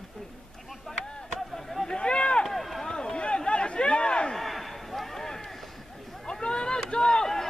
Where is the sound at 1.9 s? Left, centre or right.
Left.